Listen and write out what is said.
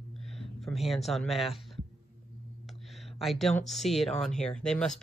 From Hands on Math. I don't see it on here. They must